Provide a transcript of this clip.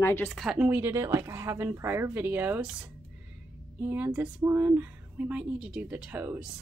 I just cut and weeded it like I have in prior videos. And this one, we might need to do the toes.